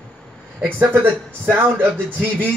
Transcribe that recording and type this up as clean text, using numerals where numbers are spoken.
Except for the sound of the TV.